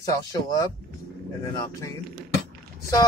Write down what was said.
So I'll show up and then I'll clean. So